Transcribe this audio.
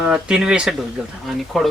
तीन वेळेस डोस दिला. आणि खोड.